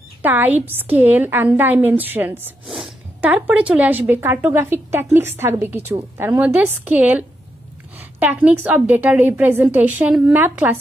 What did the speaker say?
Type, scale and dimensions. তারপরে চলে আসবে কার্টোগ্রাফিক টেকনিক্স থাকবে কিছু, তার মধ্যে scale, techniques of data representation, map.